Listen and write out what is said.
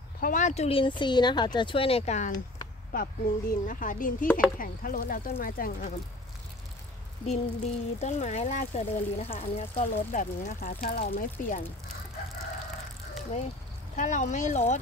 เพราะว่าจุลินทรีย์นะคะ จะช่วยในการปรับปรุงดินนะคะ ดินที่แข็งๆถ้ารดแล้วต้นไม้จะงาม ดินดีต้นไม้รากจะเดินดีนะคะ อันนี้ก็รดแบบนี้นะคะ ถ้าเราไม่เปลี่ยน ถ้าเราไม่ลด